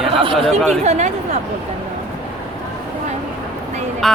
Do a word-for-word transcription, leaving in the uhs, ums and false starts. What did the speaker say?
ครับเราจะ จริงๆเธอน่าจะสลับบทกันเนาะใช่ไหมในใน